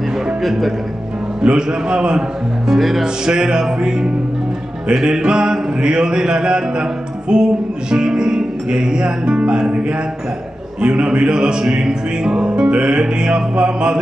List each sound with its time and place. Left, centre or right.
0.4 s speech: centre
1.4 s music: right
2.7 s speech: centre
3.3 s music: centre